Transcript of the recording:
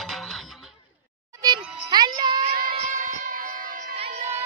Hello.